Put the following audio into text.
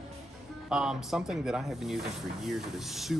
Something that I have been using for years that is super